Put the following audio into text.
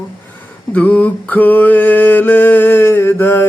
দুঃখ এলে।